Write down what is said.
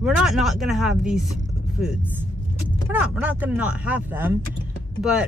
We're not not gonna have these foods. We're not gonna not have them, but